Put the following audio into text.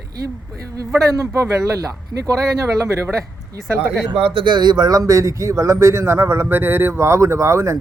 ഇവിടെ ഒന്നും ഇപ്പോൾ വെള്ളമില്ല. ഇനി കുറേ കഴിഞ്ഞാൽ വെള്ളം വരും ഇവിടെ ഈ സ്ഥലത്തൊക്കെ. ഈ ഭാഗത്തൊക്കെ ഈ വെള്ളംവേലിക്ക്, വെള്ളംവേലി എന്ന് പറഞ്ഞാൽ വെള്ളംവേലി ഒരു വാവുണ്ട്, വാവിനനുസരിച്ച്.